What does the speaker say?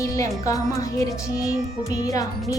लंका माहेरची, उभी राहुनी.